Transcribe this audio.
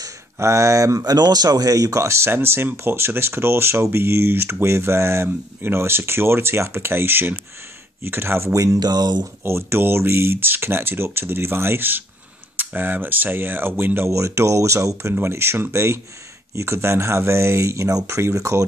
And also here you've got a sense input, so this could also be used with you know, a security application. You could have window or door reads connected up to the device. Let's say a window or a door was opened when it shouldn't be. You could then have a, you know, pre-recorded